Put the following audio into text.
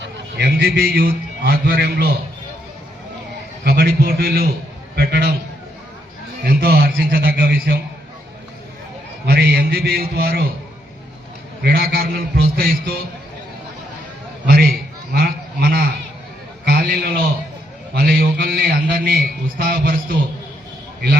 MGB youth ఆధ్వర్యంలో కబడ్డీ పోటీలు పెట్టడం ఎంతో హర్షించదగ్గ విషయం. మరి ఎంజీబీ యూత్ వారు క్రీడాకారులను ప్రోత్సహిస్తూ మరి మన కాలనీలలో వాళ్ళ యువకుల్ని అందరినీ ఉత్సాహపరుస్తూ ఇలా.